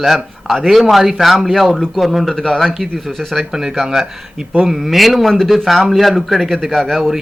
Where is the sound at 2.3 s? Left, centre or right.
Centre.